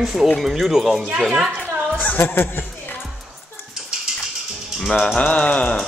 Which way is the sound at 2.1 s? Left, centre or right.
Left.